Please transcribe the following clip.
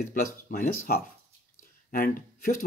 Plus minus half. And fifth